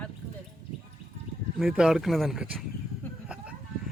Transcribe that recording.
నీతో ఆడుకునేదానికి వచ్చింది.